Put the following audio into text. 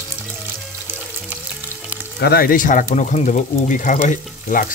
ꯀꯗꯥꯏꯗꯩ ꯁꯥꯔꯛꯄꯅꯣ ꯈꯪꯗꯕ ꯎꯒꯤ ꯈꯥꯕꯩ ꯂꯥꯛ꯫